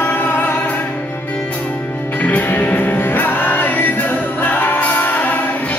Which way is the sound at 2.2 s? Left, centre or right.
Left.